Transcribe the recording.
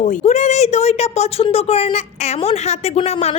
গুড়ের এই দইটা পছন্দ করে না এমন হাতে গোনা মানুষ।